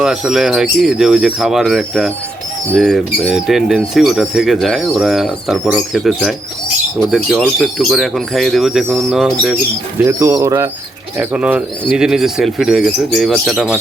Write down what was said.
আসলে হয় কি যে ওই যে খাবারের একটা যে টেন্ডেন্সি ওটা থেকে যায়, ওরা তারপরেও খেতে চায়। তো ওদেরকে অল্প একটু করে এখন খাইয়ে দেবো, যেহেতু ওরা এখনও নিজে নিজে সেলফিড হয়ে গেছে। যে এই বাচ্চাটা।